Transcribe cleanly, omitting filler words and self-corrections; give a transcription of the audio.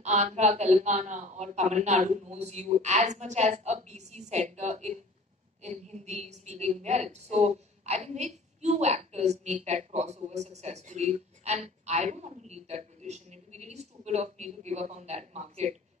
Andhra, Telangana or Tamil Nadu knows you as much as a BC center in Hindi speaking belt. So I think very few actors make that crossover successfully, and I don't want to leave that position. It would be really stupid of me to give up on that market.